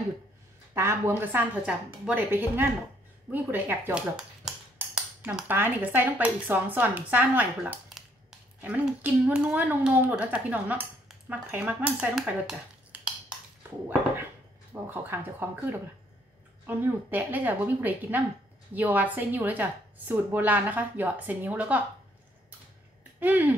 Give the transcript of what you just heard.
หยุด ตาบวมก็ซ่างเถาะจ้ะ บ่ได้ไปเฮ็ดงานดอก บ่มีผู้ใดแอบจอบดอก น้ำปลานี่ก็ใส่ลงไปอีก 2 ช้อนชาน้อยพุ้นละ ให้มันกินนัวๆ นงๆ โลดนะจ๊ะพี่น้องเนาะ มักไผมักมันใส่ลงไปโลดจ้ะ ผู้อันนะ บ่เข้าข้างเจ้าของคือดอกล่ะ เอานิ้วแตะเลยจ้ะ บ่มีผู้ใดกินนำ หยอดใส่นิ้วเลยจ้ะ สูตรโบราณนะคะ หยอดใส่นิ้วแล้วก็